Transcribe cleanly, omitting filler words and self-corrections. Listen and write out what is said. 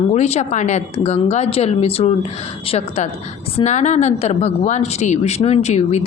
आंघोळीच्या पाण्यात गंगाजल मिसळू शकतात. स्नानानंतर भगवान श्री विष्णूंची.